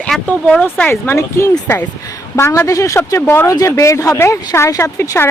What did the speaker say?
এত বড় সাইজ, মানে কিং সাইজ, বাংলাদেশের সবচেয়ে বড় যে বেড হবে 7.5 ফিট।